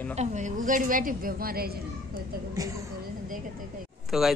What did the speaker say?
उगड़ी बैठी बीमार है। तो गाइस।